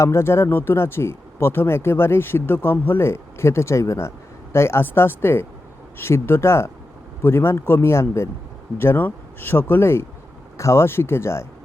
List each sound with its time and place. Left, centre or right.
0.0 s speech: left